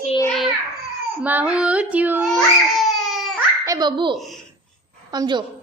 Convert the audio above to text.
છે માં હું થયું? એ બબુ, આમ જો.